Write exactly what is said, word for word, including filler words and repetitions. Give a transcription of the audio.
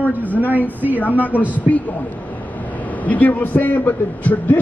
Oranges and I ain't see it. I'm not gonna speak on it. You get what I'm saying? But the tradition.